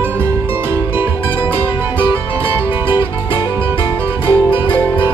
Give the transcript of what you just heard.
(no speech)